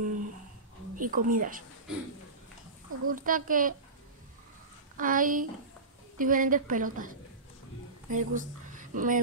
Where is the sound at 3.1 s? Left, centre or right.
Right.